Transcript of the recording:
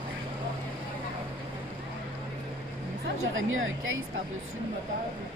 Il me semble que j'aurais mis un case par-dessus le moteur.